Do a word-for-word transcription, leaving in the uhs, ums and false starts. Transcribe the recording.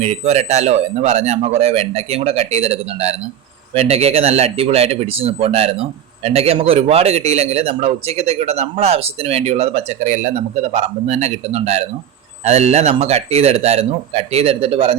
മെഴുക്ക് വരട്ടാലോ എന്ന് പറഞ്ഞ് അമ്മ കുറേ വെണ്ടയ്ക്കയും കൂടെ കട്ട് ചെയ്തെടുക്കുന്നുണ്ടായിരുന്നു. വെണ്ടയ്ക്കയൊക്കെ നല്ല അടിപൊളിയായിട്ട് പിടിച്ച് നിൽപ്പുണ്ടായിരുന്നു. വെണ്ടയ്ക്ക നമുക്ക് ഒരുപാട് കിട്ടിയില്ലെങ്കിൽ നമ്മുടെ ഉച്ചക്കത്തേക്കൂടെ നമ്മുടെ ആവശ്യത്തിന് വേണ്ടിയുള്ളത് പച്ചക്കറിയെല്ലാം നമുക്കത് പറമ്പിൽ നിന്ന് തന്നെ കിട്ടുന്നുണ്ടായിരുന്നു. അതെല്ലാം നമ്മൾ കട്ട് ചെയ്തെടുത്തായിരുന്നു. കട്ട് ചെയ്തെടുത്തിട്ട് പറഞ്ഞ്.